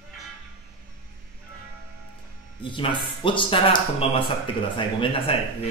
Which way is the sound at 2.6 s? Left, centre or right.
Centre.